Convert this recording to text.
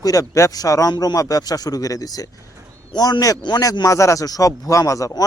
করে ব্যবসা, রমরমা ব্যবসা শুরু করে দিছে। অনেক অনেক মাজার আছে, সব ভুয়া মাজার।